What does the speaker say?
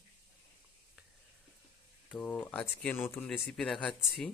তো আজকে নতুন রেসিপি দেখাচ্ছি।